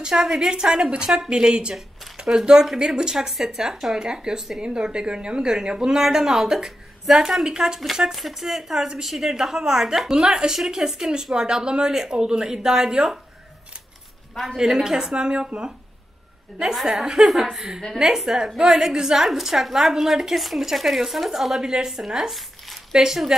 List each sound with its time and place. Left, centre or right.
0.0 s a woman's voice: centre
0.4 s speech: centre
7.9 s speech: centre
14.3 s a woman's voice: centre
14.6 s speech: centre
16.8 s a woman's voice: centre
21.5 s speech: centre
21.9 s speech: centre